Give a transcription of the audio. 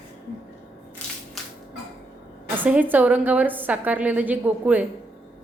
असं हे चौरंगावर साकारलेलं जे गोकुळ आहे.